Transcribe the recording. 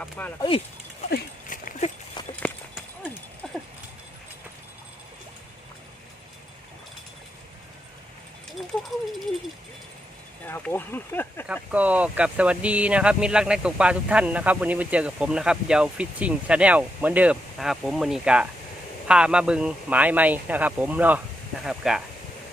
ครับมาแล้วเอ้ย นะครับผม ครับก็กับสวัสดีนะครับ มิตรรักนักตกปลาทุกท่านนะครับ วันนี้มาเจอกับผมนะครับเยา Fishing Channel เหมือนเดิมนะครับ ผมวันนี้กะ พามาบึงหมายใหม่นะครับ ผมเนาะนะครับกะ